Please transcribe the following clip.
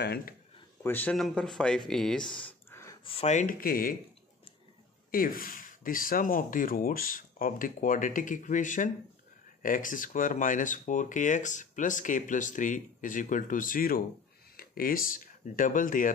And question number 5 is find k if the sum of the roots of the quadratic equation x square minus 4kx plus k plus 3 is equal to 0 is double their.